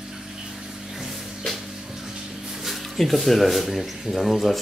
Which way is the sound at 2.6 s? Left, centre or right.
Centre.